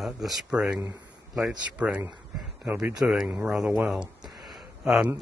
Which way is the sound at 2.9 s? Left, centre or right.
Centre.